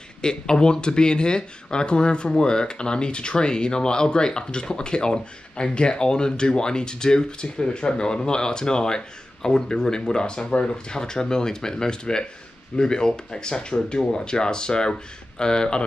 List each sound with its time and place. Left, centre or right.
0.2 s speech: centre